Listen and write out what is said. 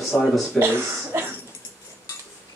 Cyberspace.